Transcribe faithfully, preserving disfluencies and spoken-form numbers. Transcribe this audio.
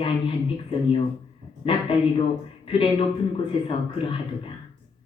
아니한 백성이요 납달리도 들의 높은 곳에서 그러하도다.